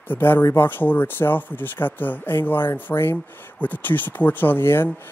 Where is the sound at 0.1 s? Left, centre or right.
Left.